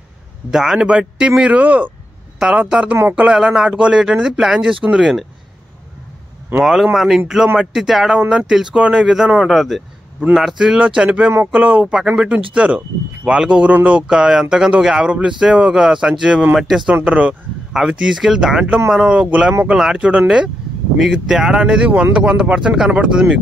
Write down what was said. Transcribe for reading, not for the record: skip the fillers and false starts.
దాన్ని బట్టి మీరు తర్వాత తర్వాత మొక్కలు ఎలా నాటుకోవాలి ఏంటనేది ప్లాన్ చేసుకుందరు. కానీ మామూలుగా మన ఇంట్లో మట్టి తేడా ఉందని తెలుసుకునే విధానం ఉంటుంది. ఇప్పుడు నర్సరీలో చనిపోయే మొక్కలు పక్కన పెట్టి ఉంచుతారు. వాళ్ళకి ఒక రెండు ఒక ఎంతకంత ఒక 50 రూపాయలు ఇస్తే ఒక సంచి మట్టి ఇస్తుంటారు. అవి తీసుకెళ్ళి దాంట్లో మనం గులాబీ మొక్కలు నాటి చూడండి, మీకు తేడా అనేది 100కు 100% కనపడుతుంది మీకు.